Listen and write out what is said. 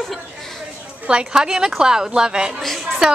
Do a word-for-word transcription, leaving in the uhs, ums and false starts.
Like hugging a cloud, love it. So.